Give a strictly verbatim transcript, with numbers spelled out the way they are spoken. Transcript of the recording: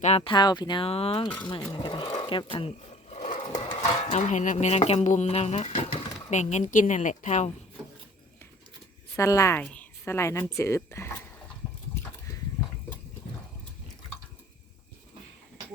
กาเท่าพี่น้องเมื่อนั้นก็ได้แก็บอัน เอามาให้แม่นางแกมบุมนำเนาะ แบ่งกันกินนั่นแหละเท่า สลายสลายน้ำจืด